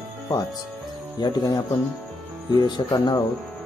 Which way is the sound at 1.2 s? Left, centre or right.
Left.